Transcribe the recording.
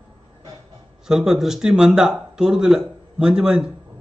ಸ್ವಲ್ಪ ದೃಷ್ಟಿ ಮಂದ, ತೋರುದಿಲ್ಲ, ಮಂಜು ಮಂಜು.